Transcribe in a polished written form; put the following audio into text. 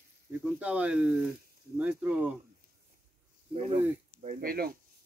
Me contaba el maestro Bailón. Bailón.